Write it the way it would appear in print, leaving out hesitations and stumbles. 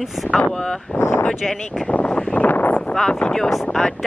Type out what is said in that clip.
Our ketogenic videos are